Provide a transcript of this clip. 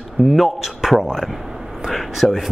not prime. So if